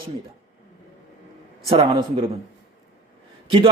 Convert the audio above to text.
것입니다. 사랑하는 성도 여러분,